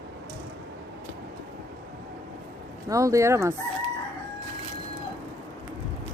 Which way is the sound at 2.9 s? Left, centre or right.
Centre.